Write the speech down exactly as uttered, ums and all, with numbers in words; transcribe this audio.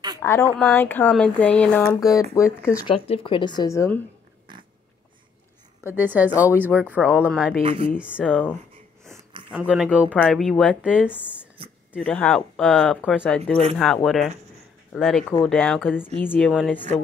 I don't mind commenting, you know, I'm good with constructive criticism. But this has always worked for all of my babies, so I'm gonna go probably re-wet this. Do the hot, uh, of course I do it in hot water. Let it cool down because it's easier when it's the